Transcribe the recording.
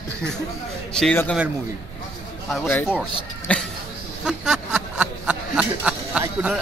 সেই রকমের movie. I was forced. I could not.